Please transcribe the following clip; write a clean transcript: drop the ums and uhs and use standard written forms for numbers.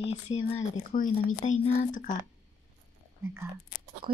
ASMR でこういうの見たいなとか、なんかこう。